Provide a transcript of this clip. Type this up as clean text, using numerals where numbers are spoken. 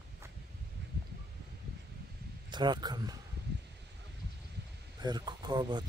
Trakan, Perko Kobac.